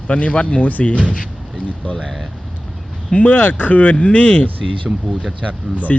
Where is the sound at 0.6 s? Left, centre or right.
Left.